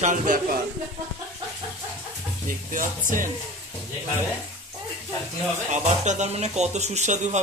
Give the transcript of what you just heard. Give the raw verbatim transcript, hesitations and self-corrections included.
বিশাল ব্যাপার, দেখতে পাচ্ছেন খাবারটা তার মানে কত সুস্বাদু হবে।